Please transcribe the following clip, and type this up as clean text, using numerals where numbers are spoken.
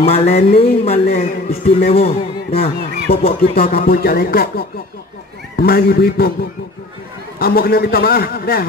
Male ni male istimewo. Nah, puok-puok kito Kampung Cak Lekok mari berhipung. Ambo keno minto maaf dah.